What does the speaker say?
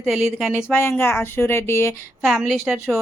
తెలియదు కానీ స్వయంగా అషురెడ్డి family star show.